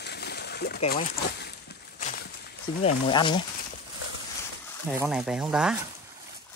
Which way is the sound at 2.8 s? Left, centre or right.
Centre.